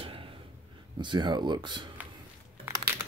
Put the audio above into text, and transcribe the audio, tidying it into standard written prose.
And see how it looks.